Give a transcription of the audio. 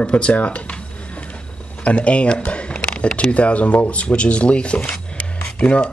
Puts out an amp at 2,000 volts, which is lethal. Do not